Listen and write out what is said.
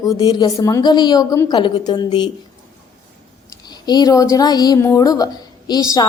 దీర్ఘ సుమంగళి యోగం కలుగుతుంది. ఈ రోజున ఈ.